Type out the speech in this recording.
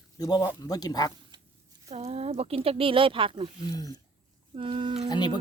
หรือบ่กินผัก บ่กินจักดีเลยผักนะ อืม อืม อันนี้บ่